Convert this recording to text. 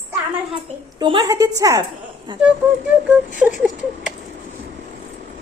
আমার হাতে। তোমার হাতের ছাপ।